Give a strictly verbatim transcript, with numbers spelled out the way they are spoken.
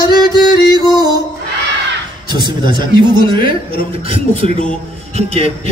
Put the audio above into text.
를 드리고. 좋습니다. 자, 이 부분을 여러분들 큰 목소리로 함께.